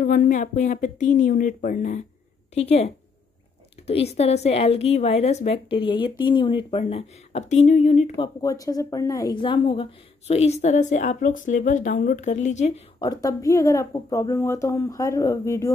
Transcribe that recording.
1 में आपको यहाँ पे 3 यूनिट पढ़ना है, ठीक है। तो इस तरह से algae, virus, bacteria, ये 3 यूनिट पढ़ना है। अब तीनों यूनिट को आपको अच्छे से पढ़ना है, एग्जाम होगा। सो इस तरह से आप लोग सिलेबस डाउनलोड कर लीजिए, और तब भी अगर आपको प्रॉब्लम होगा तो हम हर वीडियो।